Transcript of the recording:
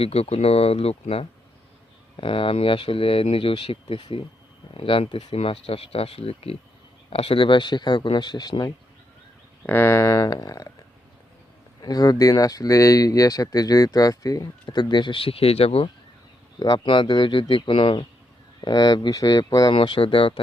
অভিজ্ঞ কোনো লোক না। আমি আসলে নিজেও শিখতেছি, জানতেছি মাছ চাষটা আসলে কি। আসলে ভাই শেখার কোনো শেষ নাই। যতদিন আসলে এই ইয়ের সাথে জড়িত আছি এতদিন শিখেই যাব। তো আপনাদের যদি কোনো বিষয়ে পরামর্শ দেওয়া থাকে।